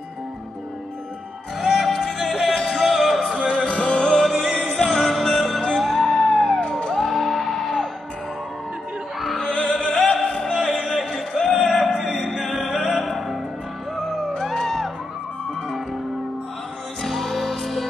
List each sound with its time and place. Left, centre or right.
1.6 s music: centre
2.5 s music: centre
2.8 s music: centre
3.5 s music: centre
4.2 s music: centre
9.4 s opera: centre
9.7 s music: centre
17.0 s music: centre